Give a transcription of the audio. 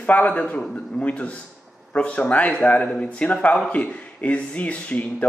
Fala dentro, muitos profissionais da área da medicina falam que existe então